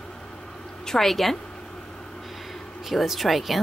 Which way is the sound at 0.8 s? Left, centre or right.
Centre.